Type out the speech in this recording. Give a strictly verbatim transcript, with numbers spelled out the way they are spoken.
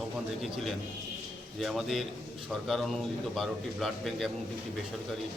আহ্বান রেখেছিলেন যে আমাদের সরকার অনুমোদিত বারোটি ব্লাড ব্যাংক এবং দুটি বেসরকারি।